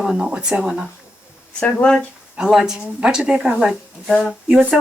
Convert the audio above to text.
Воно, оце вона. Це гладь? Гладь. Бачите, яка гладь? Да. І оце.